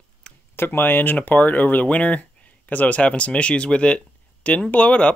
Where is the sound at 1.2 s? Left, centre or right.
Left.